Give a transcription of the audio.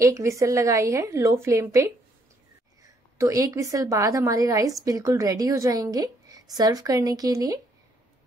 एक विसल लगाई है लो फ्लेम पे। तो एक विसल बाद हमारे राइस बिल्कुल रेडी हो जाएंगे सर्व करने के लिए।